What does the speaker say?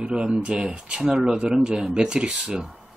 이런 이제 channeler들은 이제 매트릭스.